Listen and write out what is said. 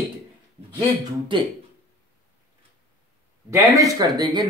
ये जूते डैमेज कर देंगे।